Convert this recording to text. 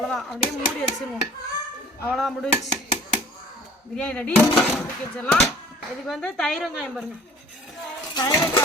அவ்வளோதான், அப்படியே மூடி வச்சிருவோம். அவ்வளோதான், முடிஞ்சுச்சு. பிரியாணி ரெடி. தூக்கி வச்சிடலாம். இதுக்கு வந்து தயிர் வெங்காயம் பாருங்க, தயிர்.